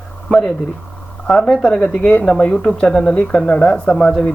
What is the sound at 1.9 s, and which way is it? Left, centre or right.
Speech, left.